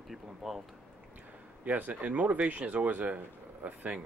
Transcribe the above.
People involved. Yes, and motivation is always a thing.